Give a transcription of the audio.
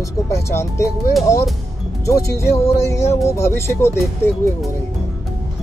उसको पहचानते हुए और जो चीज़ें हो रही हैं वो भविष्य को देखते हुए हो रही हैं।